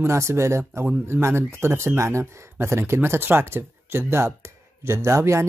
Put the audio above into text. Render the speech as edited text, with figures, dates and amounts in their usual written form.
المناسبة له أو المعنى اللي تعطي نفس المعنى. مثلا كلمة attractive، جذاب، جذاب يعني.